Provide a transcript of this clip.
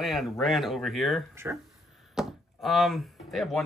And ran over here. Sure. They have one.